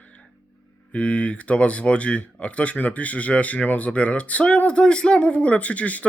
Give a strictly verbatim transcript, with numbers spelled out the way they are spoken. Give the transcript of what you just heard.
I kto was zwodzi, a ktoś mi napisze, że ja się nie mam zabierać. A co ja mam do islamu w ogóle? Przecież to